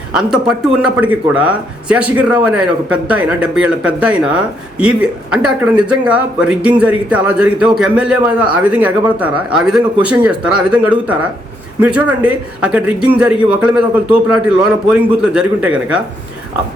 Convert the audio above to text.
అంత పట్టు ఉన్నప్పటికీ కూడా శేషగిరిరావు అని ఆయన ఒక పెద్ద ఆయన, 70 ఏళ్ళ పెద్ద ఆయన, అంటే అక్కడ నిజంగా రిగ్గింగ్ జరిగితే, అలా జరిగితే ఒక ఎమ్మెల్యే మీద ఆ విధంగా ఎగబడతారా? ఆ విధంగా క్వశ్చన్ చేస్తారా? ఆ విధంగా అడుగుతారా? మీరు చూడండి, అక్కడ రిగ్గింగ్ జరిగి ఒకరి మీద ఒకరు తోపులాటి లోన పోలింగ్ బూత్లో జరిగి ఉంటే కనుక.